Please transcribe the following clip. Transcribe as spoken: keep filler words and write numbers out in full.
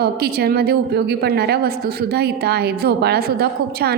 किचनमध्ये उपयोगी पडणाऱ्या वस्तू सुद्धा इथं आहेत. झोपाळा सुद्धा खूप छान.